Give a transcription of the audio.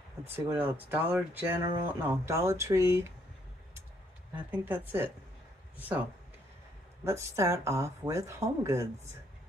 Let's see what else. Dollar General, no, Dollar Tree. I think that's it. So let's start off with HomeGoods.